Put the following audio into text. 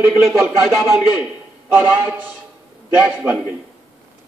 निकले तो अलकायदा बन गए और आज दाइश बन गई।